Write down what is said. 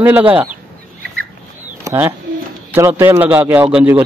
नहीं लगाया है? चलो तेल लगा के आओ गंजी को।